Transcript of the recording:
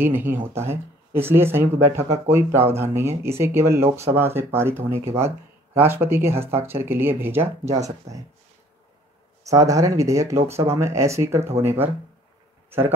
नहीं होता है, इसलिए संयुक्त बैठक का कोई प्रावधान नहीं है। इसे केवल लोकसभा से पारित होने के बाद राष्ट्रपति के हस्ताक्षर के लिए भेजा जा सकता है। साधारण विधेयक लोकसभा में अस्वीकृत होने पर सरकार।